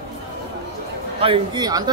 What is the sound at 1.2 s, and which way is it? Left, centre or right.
Speech, centre.